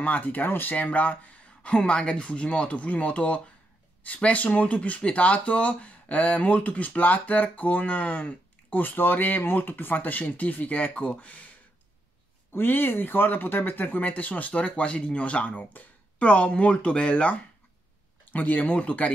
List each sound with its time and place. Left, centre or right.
0.0 s speech: left
1.6 s speech: centre
12.5 s speech: left